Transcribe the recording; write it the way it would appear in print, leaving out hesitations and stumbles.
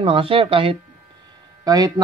Mga sir, kahit